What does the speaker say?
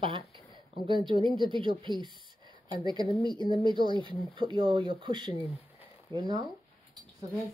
Back, I'm going to do an individual piece and they're going to meet in the middle and you can put your cushion in, you know? So there's